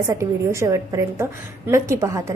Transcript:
त्यासाठी व्हिडिओ शेवटपर्यंत नक्की पाहत.